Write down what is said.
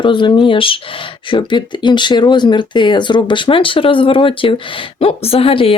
Розумієш, що під інший розмір ти зробиш менше розворотів. Ну, взагалі,